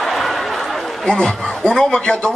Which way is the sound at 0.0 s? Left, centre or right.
Centre.